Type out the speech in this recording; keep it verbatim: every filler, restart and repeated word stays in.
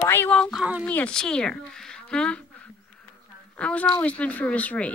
Why you all calling me a cheater? Huh? I was always meant for this race.